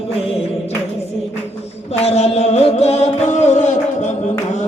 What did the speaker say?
వేరు చేసి పరలోక పౌరత్వము.